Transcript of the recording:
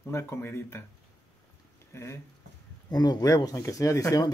Una comidita. ¿Eh? Unos huevos, aunque sea,